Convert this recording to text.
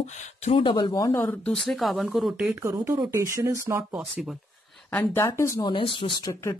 Through double bond और दूसरे carbon को रोटेट करूं तो rotation is not possible and that is known as restricted.